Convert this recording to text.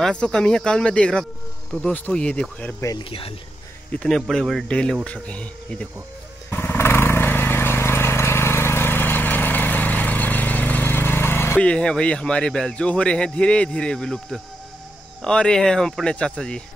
आज तो कमी है, कल मैं देख रहा था। तो दोस्तों ये देखो यार बैल की हल, इतने बड़े बड़े डेले उठ रखे हैं, ये देखो। तो ये हैं भाई हमारे बैल जो हो रहे हैं धीरे धीरे विलुप्त। और ये हैं हम अपने चाचा जी।